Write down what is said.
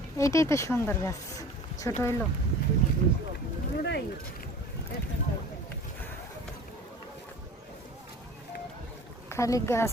এইটাই তো সুন্দর গাছ, ছোট হইলো। খালি গাছ।